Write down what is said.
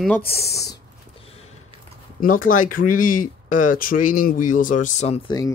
Not like really training wheels or something.